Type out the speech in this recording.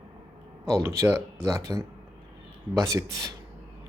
Oldukça zaten basit.